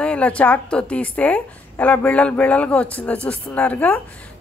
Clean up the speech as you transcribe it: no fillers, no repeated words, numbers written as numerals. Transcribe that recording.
ఇలా చాక్తో తీస్తే ఎలా బిళ్ళలు బిళ్ళలుగా వచ్చిందో చూస్తున్నారుగా.